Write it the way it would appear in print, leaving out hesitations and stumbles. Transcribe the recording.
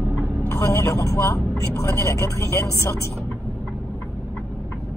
Prenez le rond-point, puis prenez la quatrième sortie.